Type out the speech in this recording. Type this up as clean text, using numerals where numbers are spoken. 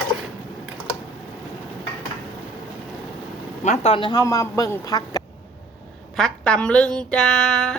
มาตอนนี้เฮามาเบิ่งผัก ผักตำลึงจ้า